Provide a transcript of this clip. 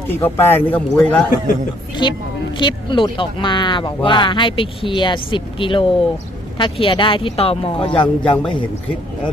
นี่ก็แป้งนี่ก็หมูอีกแล้ว คลิปหลุดออกมาบอกว่าให้ไปเคลียร์10 กิโล ถ้าเคลียร์ได้ที่ตม ก็ยังไม่เห็นคลิป